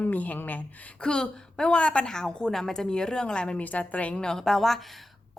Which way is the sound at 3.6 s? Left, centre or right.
Left.